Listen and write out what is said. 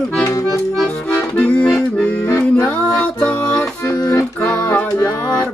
Vis. Dimineața sunt ca iarba.